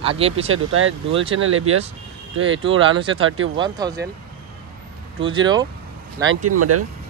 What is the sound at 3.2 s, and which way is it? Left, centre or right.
Speech, right.